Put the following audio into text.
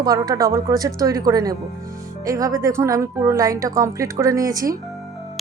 12টা double crochet তৈরি করে নেব। এইভাবে দেখুন আমি পুরো লাইনটা কমপ্লিট করে নিয়েছি।